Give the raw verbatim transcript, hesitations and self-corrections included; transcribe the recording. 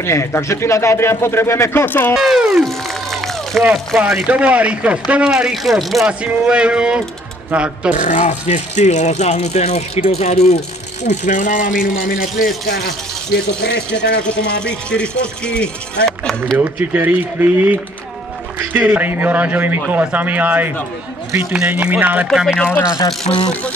Nie, takže tu na Adrian potrebujeme kotol. O, páni, to bola rýchlosť, to bola rýchlosť, vlasy mu vejú. Tak to krásne štýlovo zahnuté nožky dozadu. Úsmev na maminu, mamina tlieska. Je to presne tak, ako to má byť, štyri fotky. A bude určite rýchly. štyri oranžovými kolesami aj s vytunenými nálepkami na odrážačku.